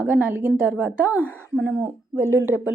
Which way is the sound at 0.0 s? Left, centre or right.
Right.